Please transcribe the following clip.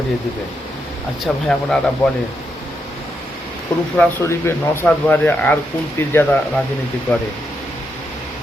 দিবে। আচ্ছা ভাই, আপনারা বলেন, ফুরফুরা শরীফে নওশাদ বারে আর কোন পীরজাদা রাজনীতি করে?